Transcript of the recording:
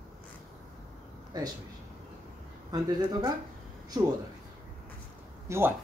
Eso es. Antes de tocar, subo otra vez. Igual.